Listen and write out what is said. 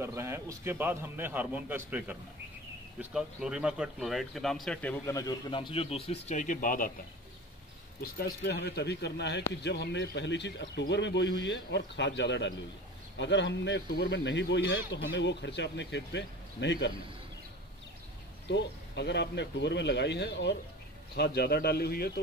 कर रहे हैं उसके बाद हमने हार्मोन का स्प्रे करना है, जिसका क्लोरीमाक्वेट क्लोराइड के नाम से या टेबुकोनाजोल के नाम से जो दूसरी सिंचाई के बाद आता है, उसका स्प्रे हमें तभी करना है कि जब हमने पहली चीज़ अक्टूबर में बोई हुई है और खाद ज़्यादा डाली हुई है। अगर हमने अक्टूबर में नहीं बोई है तो हमें वो खर्चा अपने खेत पे नहीं करना है। तो अगर आपने अक्टूबर में लगाई है और खाद ज़्यादा डाली हुई है तो।